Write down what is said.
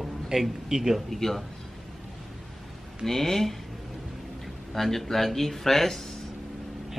Egg Eagle. Eagle. Nih, lanjut lagi fresh.